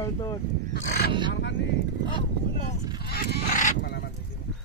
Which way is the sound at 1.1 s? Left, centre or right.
Centre.